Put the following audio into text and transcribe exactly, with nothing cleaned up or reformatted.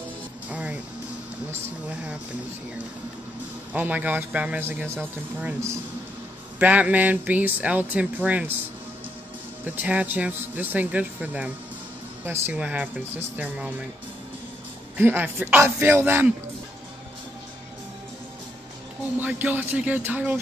Alright, let's see what happens here. Oh my gosh, Batman's against Elton Prince. Batman beats Elton Prince. The Tag Champs, this ain't good for them. Let's see what happens. This is their moment. I, fe I feel them! Oh my gosh, they get a title.